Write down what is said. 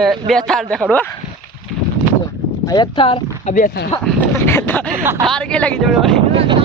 બે થાર દેખાડો. આ એક થાર, આ બે થાર. થાર કે લાગી તમને?